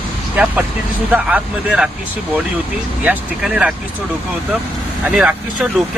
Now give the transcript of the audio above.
त्या पट्टीची सुद्धा आतमध्ये राकेशची बॉडी होती. याच ठिकाणी राकेशचं डोकं होतं आणि राकेशच्या डोक्या.